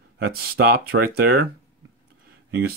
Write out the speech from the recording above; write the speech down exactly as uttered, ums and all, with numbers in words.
That's stopped right there. You can